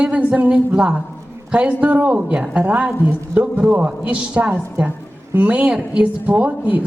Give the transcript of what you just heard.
Земних благ. Хай здоров'я, радість, добро і щастя, мир і спокій.